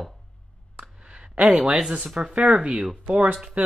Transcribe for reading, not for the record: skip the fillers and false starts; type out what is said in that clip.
Anyways, this is for Fairview, Forestville.